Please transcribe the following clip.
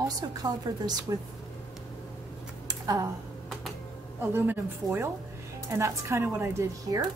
Also cover this with aluminum foil, and that's kind of what I did here.